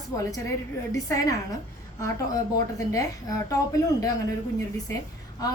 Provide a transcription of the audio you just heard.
പോലെ ചെറിയൊരു ഡിസൈനാണ് ആ ബോട്ടത്തിന്റെ ടോപ്പിലും ഉണ്ട് അങ്ങനെ ഒരു കുഞ്ഞൊരു ഡിസൈൻ. ആ.